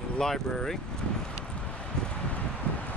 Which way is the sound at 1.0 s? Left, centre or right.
Left.